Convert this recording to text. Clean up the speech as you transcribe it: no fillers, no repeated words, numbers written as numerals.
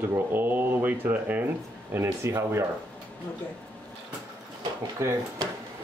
To go all the way to the end and then see how we are. Okay. Okay.